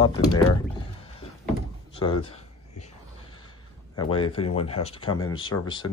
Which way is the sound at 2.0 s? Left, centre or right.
Centre.